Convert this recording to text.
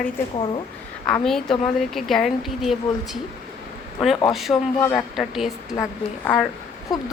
বাড়িতে করো, আমি তোমাদেরকে গ্যারান্টি দিয়ে বলছি, মানে অসম্ভব একটা টেস্ট লাগবে। আর খুব।